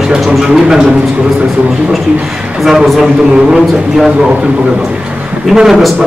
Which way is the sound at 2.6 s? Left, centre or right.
Centre.